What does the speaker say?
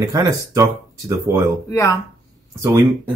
It kind of stuck to the foil. Yeah. So we